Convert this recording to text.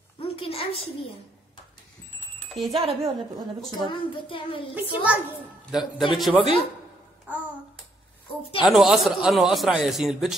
ممكن امشي بيها. هي دي عربية ولا beach buggy؟ وكمان بتعمل beach buggy. ده beach buggy؟ آه. وبتعمل انه أسرع يا ياسين، ال beach.